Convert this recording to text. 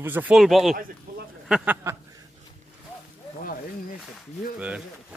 It was a full bottle. Wow, isn't this a beautiful?